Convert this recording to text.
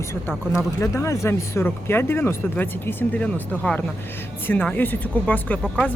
Ось отак вона виглядає замість 45,90, 28,90, гарна ціна. І ось цю ковбаску я показувала.